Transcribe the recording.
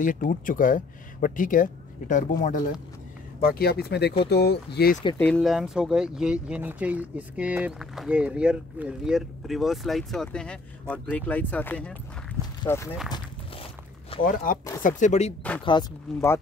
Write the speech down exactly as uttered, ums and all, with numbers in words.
ये टूट चुका है, बट ठीक है, ये टर्बो मॉडल है। बाकी आप इसमें देखो तो ये इसके टेल लैम्प्स हो गए, ये ये नीचे इसके ये rear rear reverse lights आते हैं और ब्रेक लाइट्स आते हैं साथ में। और आप सबसे बड़ी खास बात।